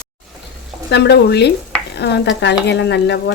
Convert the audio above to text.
നമ്മുടെ ഉള്ളി തക്കാളിക്കെല്ലാം നല്ലപോലെ.